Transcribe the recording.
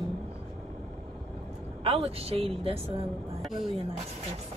I look shady. That's what I look like. Really a nice person.